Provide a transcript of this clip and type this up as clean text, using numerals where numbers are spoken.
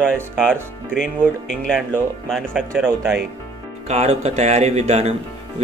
Royce cars Greenwood, ఇంగ్లాండ్లో manufacture అవుతాయి. Car యొక్క తయారీ విధానం.